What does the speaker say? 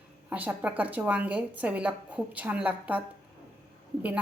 अशा प्रकारचे वांगे चवीला खूप छान लागतात. बिना.